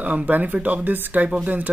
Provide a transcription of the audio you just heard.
Benefit of this type of the